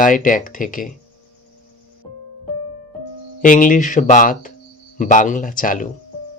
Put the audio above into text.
Tank থেকে। English বাদ, বাংলা চালু।